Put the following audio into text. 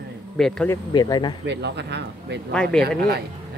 เบสเขาเรียกเบสอะไรนะ เบสล้อกระทะเหรอเบสล้อ ไม่เบสอันนี้ อะไร